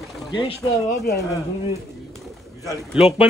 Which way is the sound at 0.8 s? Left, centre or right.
Left.